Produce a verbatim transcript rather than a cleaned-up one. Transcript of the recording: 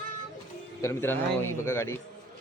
तर मित्रांनो, ही बघा गाडी.